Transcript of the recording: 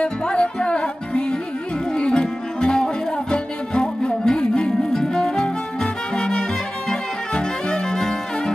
Departe am fi, noi la fel ne vom iubi.